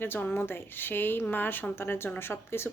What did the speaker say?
জন্ম দেয়, সেই মা সন্তানের জন্য সব কিছু।